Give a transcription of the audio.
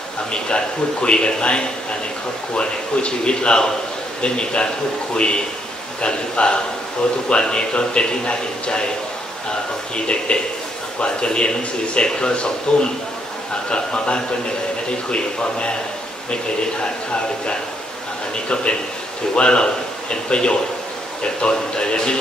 มีการพูดคุยกันไหมในครอบครัวในคู่ชีวิตเราได้มีการพูดคุยกันหรือเปล่าเพราะทุกวันนี้ก็เป็นที่น่าเห็นใจ บางทีเด็กๆกว่าจะเรียนหนังสือเสร็จก็2 ทุ่มกลับมาบ้านก็เหนื่อยไม่ได้คุยกับพ่อแม่ไม่เคยได้ทานข้าวด้วยกันอันนี้ก็เป็นถือว่าเราเห็นประโยชน์แก่ตนแต่ยังไม่